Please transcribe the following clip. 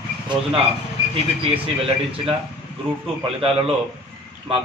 రోజున టీపీపీఎస్సీ వెల్లడించిన గ్రూప్ 2 ఫలితాలలో మా